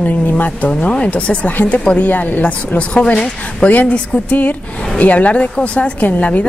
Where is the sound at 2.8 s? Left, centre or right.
Left.